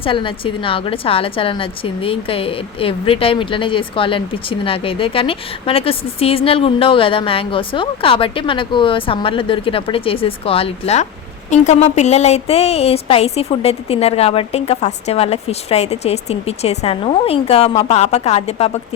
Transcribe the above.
చాలా నచ్చింది, నాకు కూడా చాలా చాలా నచ్చింది. ఇంకా ఎవ్రీ టైం ఇట్లనే చేసుకోవాలి అనిపించింది నాకైతే. కానీ మనకు సీజనల్గా ఉండవు కదా మ్యాంగోస్, కాబట్టి మనకు సమ్మర్లో దొరికినప్పుడే చేసేసుకోవాలి ఇట్లా. ఇంకా మా పిల్లలైతే స్పైసీ ఫుడ్ అయితే తిన్నారు కాబట్టి ఇంకా ఫస్ట్ వాళ్ళకి ఫిష్ ఫ్రై అయితే చేసి తినిపించేశాను. ఇంకా మా పాపకు, ఆద్య పాపకు.